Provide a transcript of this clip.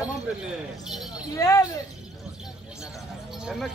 பெண்ணே. ஏது? என்ன?